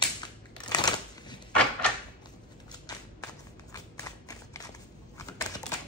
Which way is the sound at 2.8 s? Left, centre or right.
Centre.